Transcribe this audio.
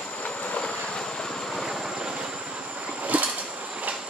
(no speech)